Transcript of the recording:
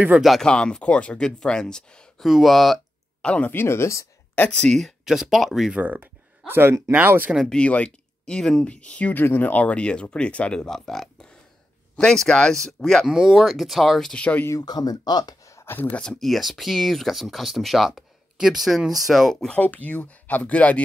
Reverb.com, of course, our good friends who, I don't know if you know this, Etsy just bought Reverb. Oh. So now it's going to be like even huger than it already is. We're pretty excited about that. Thanks, guys. We got more guitars to show you coming up. I think we got some ESPs. We got some custom shop Gibsons. So we hope you have a good idea.